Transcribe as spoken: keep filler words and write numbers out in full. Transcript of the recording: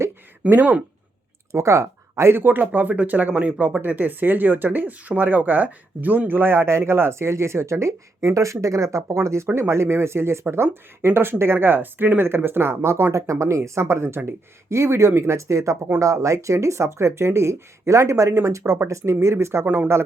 Minimum ఒక ఐదు కోట్ల ప్రాఫిట్ వచ్చేలాగా మనం ఈ ప్రాపర్టీని అయితే సేల్ చేయవచ్చండి. సుమారుగా ఒక జూన్, జూలై ఆ టైంకల్లా సేల్ చేసి వచ్చండి. ఇంట్రెస్ట్ ఉంటే కనుక తప్పకుండా తీసుకోండి. మళ్ళీ మేమే సేల్ చేసి పెడతాం. ఇంట్రెస్ట్ ఉంటే కనుక స్క్రీన్ మీద కనిపిస్తున్న మా కాంటాక్ట్ నెంబర్ని సంప్రదించండి. ఈ వీడియో మీకు నచ్చితే తప్పకుండా లైక్ చేయండి, సబ్స్క్రైబ్ చేయండి. ఇలాంటి మరిన్ని మంచి ప్రాపర్టీస్ని మీరు మిస్ కాకుండా ఉండాలి.